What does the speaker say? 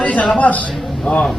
Sa labas. Oh.